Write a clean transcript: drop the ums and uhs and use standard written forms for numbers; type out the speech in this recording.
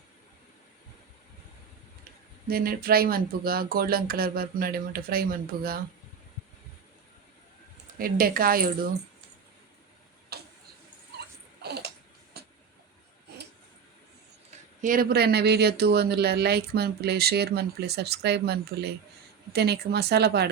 ಉಂದೆನ್ fry ಮನ್ಪುಗ, golden colour ಬರ್ಪುನಡೆ ಮುಟ fry ಮನ್ಪುಗ. ಎಡ್ಡೆ ಕಾಯೊಡು. Air ಪೂರ ಎನ್ನ ವೀಡಿಯೋ ತೂವೊಂದುಲ್ಲ, ಲೈಕ್ ಮನ್ಪುಲೆ, ಶೇರ್ ಮನ್ಪುಲೆ, ಸಬ್ಸ್ಕ್ರೈಬ್ ಮನ್ಪುಲೆ. ಇತ್ತೆ ನೆಕ್ಕ್ ಮಸಾಲ ಪಾಡ್ಗ.